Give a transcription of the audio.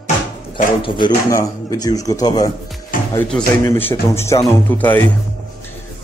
Karol to wyrówna, będzie już gotowe. A jutro zajmiemy się tą ścianą tutaj.